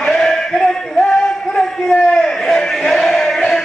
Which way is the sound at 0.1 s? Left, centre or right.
Centre.